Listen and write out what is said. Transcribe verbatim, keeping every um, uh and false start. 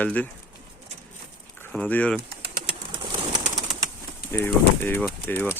Geldi. Kanadı yarım. Eyvah eyvah eyvah.